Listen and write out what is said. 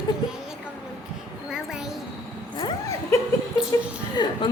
Bye.